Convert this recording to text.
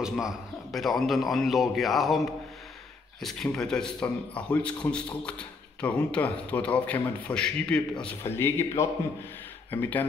Was wir bei der anderen Anlage auch haben. Es kommt halt jetzt dann ein Holzkonstrukt darunter, da drauf kommen Verschiebe, also Verlegeplatten, weil mit denen